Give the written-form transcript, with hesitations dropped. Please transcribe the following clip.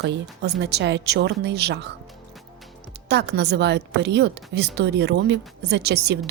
Означає «чорний жах». Так називають період в історії ромів за часів.